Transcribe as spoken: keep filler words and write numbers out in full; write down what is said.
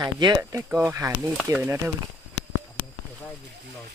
หาเยอะแต่ก็หาไม่เจอนะท่านผู้ชม